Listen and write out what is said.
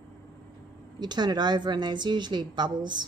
You turn it over and there's usually bubbles.